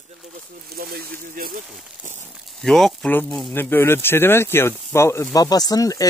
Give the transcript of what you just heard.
Babasını bulamayız dediğiniz yer yok mu? Yok, bu böyle bir şey demedik ya. Babasının.